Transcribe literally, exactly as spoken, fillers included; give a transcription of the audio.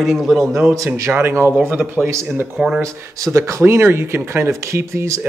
Little notes and jotting all over the place in the corners. So the cleaner you can kind of keep these.